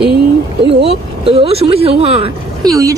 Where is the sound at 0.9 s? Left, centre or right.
Right.